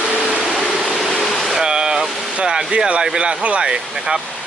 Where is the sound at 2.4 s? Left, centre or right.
Centre.